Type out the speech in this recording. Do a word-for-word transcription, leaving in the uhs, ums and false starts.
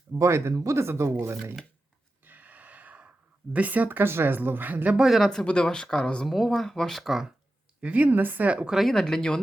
Байден буде задоволений? Десятка жезлов. Для Байдена це буде важка розмова, важка. Він несе, Україна для нього.